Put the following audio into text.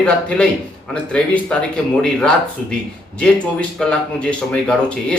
રાતથી લઈ અને 23 તારીખે મોડી રાત સુધી જે 24 કલાકનો જે સમયગાળો છે એ.